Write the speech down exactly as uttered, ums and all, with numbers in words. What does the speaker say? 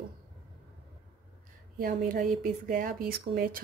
या मेरा ये पिस गया। अभी इसको मैं।